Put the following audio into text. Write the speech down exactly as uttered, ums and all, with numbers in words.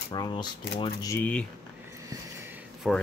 For almost one G for